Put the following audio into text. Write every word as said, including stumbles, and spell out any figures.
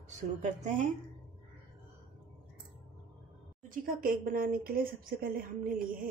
शुरू करते हैं। सूजी का केक बनाने के लिए सबसे पहले हमने ली है।